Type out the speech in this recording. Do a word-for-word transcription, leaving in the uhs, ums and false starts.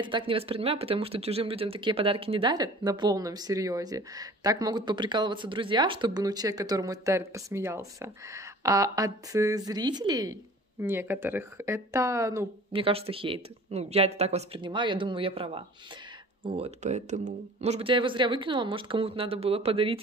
Это так не воспринимаю, потому что чужим людям такие подарки не дарят на полном серьезе. Так могут поприкалываться друзья, чтобы, ну, человек, которому это дарят, посмеялся. А от зрителей некоторых это, ну, мне кажется, хейт. Ну, я это так воспринимаю, я думаю, я права. Вот, поэтому... Может быть, я его зря выкинула, может, кому-то надо было подарить.